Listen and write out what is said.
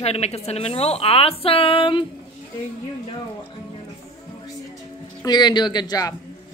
Try to make a cinnamon roll. Awesome. And you know I'm going to force it. You're going to do a good job.